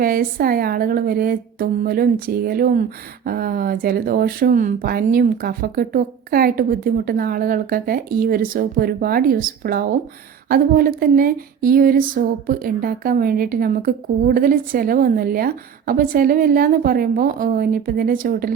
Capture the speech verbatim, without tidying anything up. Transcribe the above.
വയസ്സായ ആളുകൾ വരെ തുമ്മലും ചീകലും ജലദോഷവും പനിയും കഫക്കെട്ടും ഒക്കെ ആയിട്ട് ബുദ്ധിമുട്ടുന്ന ആളുകൾക്കൊക്കെ ഈ ഒരു സോപ്പ് ഒരുപാട് യൂസ്ഫുള്ളാവും. അതുപോലെ തന്നെ ഈ ഒരു സോപ്പ് ഉണ്ടാക്കാൻ വേണ്ടിയിട്ട് നമുക്ക് കൂടുതൽ ചിലവൊന്നുമില്ല. അപ്പോൾ ചിലവില്ല എന്ന് പറയുമ്പോൾ ഇനിയിപ്പോൾ ഇതിന്റെ ചുവട്ടിൽ.